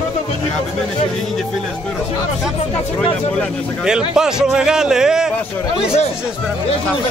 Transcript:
Αγαπημένοι Φιλενοί και φίλε Σπύρο, χρόνια πολλά, να είστε καλά. El Paso, μεγάλε, ε! Πάσο, ρε.